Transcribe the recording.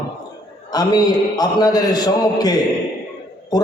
আমি আপনাদের সম্মুখে।